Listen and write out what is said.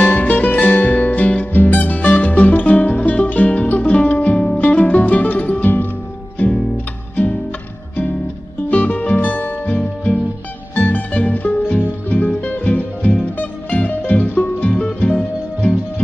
(no speech)